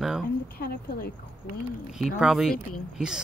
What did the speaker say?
Now. I'm the caterpillar queen. He probably sleeping. He's.